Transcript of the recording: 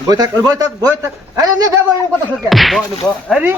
বই থাক, বই থাক, বই থাক। আরে নে ব্যবহার কথা সত্যি। আরে।